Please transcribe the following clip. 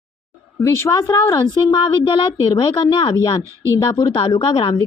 विश्वासराव रणसिंग महाविद्यालयात निर्भय कन्या अभियान. इंदापूर तालुका ग्रामविकास.